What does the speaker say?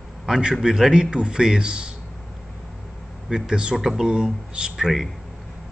and should be ready to face with a suitable spray.